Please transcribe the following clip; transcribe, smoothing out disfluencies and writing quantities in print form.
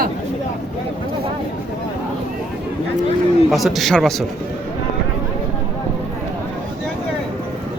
বাছুরটি 7 বছর।